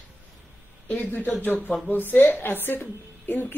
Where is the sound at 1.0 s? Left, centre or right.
Left.